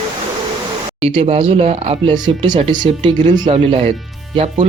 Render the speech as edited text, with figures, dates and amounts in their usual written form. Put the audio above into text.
इथे बाजूला आपल्या सेफ्टीसाठी सेफ्टी ग्रिल्स लावलेले आहेत. या पुला.